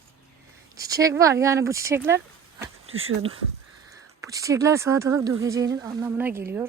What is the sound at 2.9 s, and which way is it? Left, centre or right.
Speech, right.